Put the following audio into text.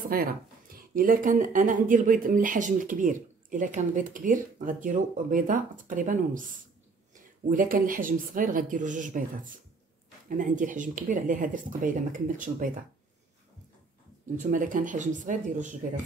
صغيرة. الا كان أنا عندي البيض من الحجم الكبير، الا كان البيض كبير غديروا بيضة تقريبا ونص، وإلا كان الحجم صغير غديروا جوج بيضات. أنا عندي الحجم كبير عليها درت قبيلة ما كملتش البيضة. نتوما الا كان الحجم صغير ديروا جوج بيضات.